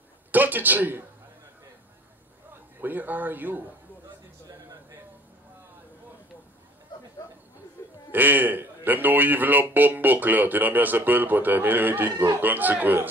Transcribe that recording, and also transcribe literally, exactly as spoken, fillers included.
thirty-three. Where are you? Hey, them no even love bumbo clot. You know me as a bell, but I mean anything go consequence.